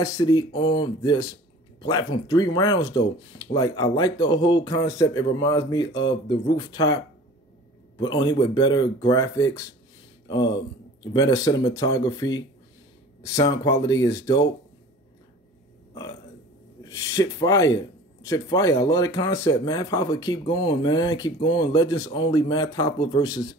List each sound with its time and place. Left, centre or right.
0.0 s speech: centre
8.0 s speech: centre
10.2 s a sound: centre
11.0 s speech: centre
16.9 s speech: centre